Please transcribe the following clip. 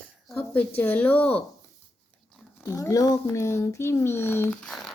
เขาไปเจอโลก อีกโลกหนึ่งที่มี